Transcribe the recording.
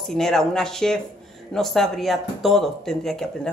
Cocinera, una chef, no sabría todo, tendría que aprender.